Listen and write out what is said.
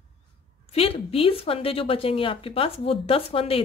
फिर 20 फंदे जो बचेंगे आपके पास वो 10 फंदे।